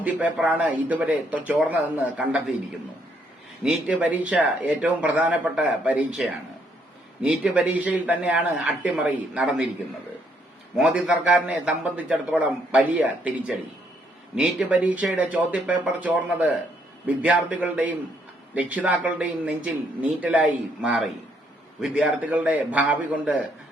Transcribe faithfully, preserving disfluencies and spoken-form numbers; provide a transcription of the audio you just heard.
പേപ്പറാണ് ഇതുവരെ ചോർന്നതെന്ന് കണ്ടെത്തിയിരിക്കുന്നു. നീറ്റ് പരീക്ഷ ഏറ്റവും പ്രധാനപ്പെട്ട പരീക്ഷയാണ്. നീറ്റ് പരീക്ഷയിൽ തന്നെയാണ് അട്ടിമറി നടന്നിരിക്കുന്നത്. മോദി സർക്കാരിനെ സംബന്ധിച്ചിടത്തോളം വലിയ തിരിച്ചടി. നീറ്റ് പരീക്ഷയുടെ ചോദ്യപേപ്പർ ചോർന്നത് വിദ്യാർത്ഥികളുടെയും രക്ഷിതാക്കളുടെയും നെഞ്ചിൽ നീറ്റലായി മാറി. വിദ്യാർത്ഥികളുടെ ഭാവി കൊണ്ട്.